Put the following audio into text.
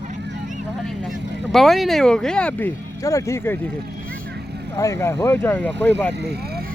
भवानी नहीं हो गए आप भी? चलो ठीक है, ठीक है, आएगा, हो जाएगा, कोई बात नहीं।